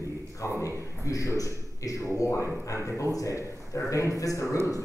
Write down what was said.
The economy, you should issue a warning. And they both said they're obeying the fiscal rules.